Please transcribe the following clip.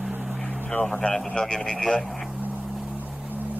2 for County Patel, give an ETA.